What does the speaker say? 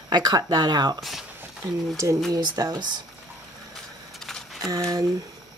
I cut that out and didn't use those. And